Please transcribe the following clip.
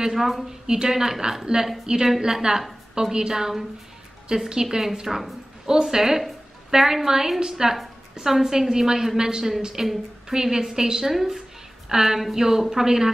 Goes wrong, you don't let that bog you down. Just keep going strong. Also, bear in mind that some things you might have mentioned in previous stations, you're probably going to have